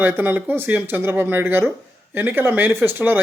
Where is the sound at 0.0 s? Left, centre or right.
Right.